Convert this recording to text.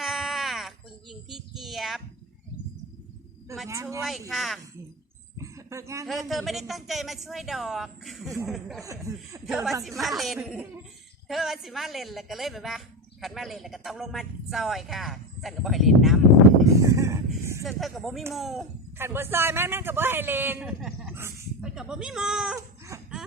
ค่ะ คุณหญิงพี่เจี๊ยบ มาช่วยค่ะ เธอไม่ได้ตั้งใจมาช่วยดอก เธอว่าสิมาเล่น เธอว่าสิมาเล่นแล้วก็เลยแบบว่าคันมาเล่นแล้วก็ต้องลงมาซอยค่ะฉันก็บ่ให้เล่นน้ำ ฉันเธอก็บ่มีหมู่ คันบ่ซอยมัน มันก็บ่ให้เล่น มันก็บ่มีหมู่